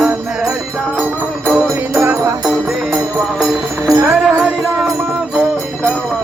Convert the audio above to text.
Narhari Ram Govind Vasudeva, Narhari Ram Govind.